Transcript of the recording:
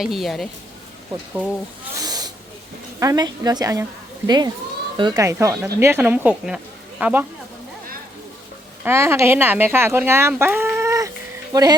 เหียเด้ โพดโพ เอาไหม เราสิเอาหยังเด้ ไก่ทอดนะ เรียกขนมครกนี่นะ เอาบ่ หากะเห็นหน้าแม่ค้าคนงาม ป้า บ่ได้เห็น